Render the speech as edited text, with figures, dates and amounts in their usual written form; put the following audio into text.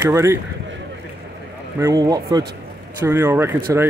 You ready? Millwall Watford 2-0 I reckon today.